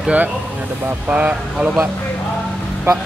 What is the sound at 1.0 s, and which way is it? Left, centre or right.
Speech, centre.